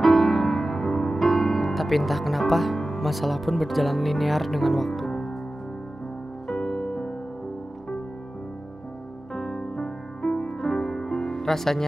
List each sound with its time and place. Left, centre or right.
0.0 s music: centre
6.4 s music: centre
9.3 s music: centre